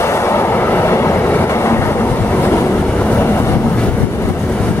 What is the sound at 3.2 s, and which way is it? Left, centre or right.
Train, left.